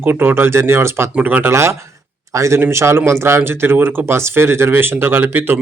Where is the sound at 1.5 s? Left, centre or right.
Right.